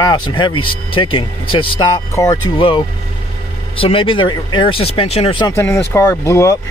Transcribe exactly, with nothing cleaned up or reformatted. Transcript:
Wow, some heavy ticking. It says stop, car too low. So maybe the air suspension or something in this car blew up.